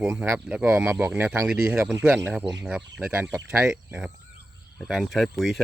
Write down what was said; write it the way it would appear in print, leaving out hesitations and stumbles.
ผมนะครับแล้วก็มาบอกแนวทางดีๆให้กับเพื่อนๆนะครับผมนะครับในการปรับใช้นะครับ ในการใช้ปุ๋ยใช้